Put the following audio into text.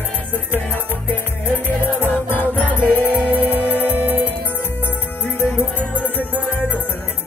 Desespera porque el miedo ronda otra vez. Y de nuevo en ese cuarto se.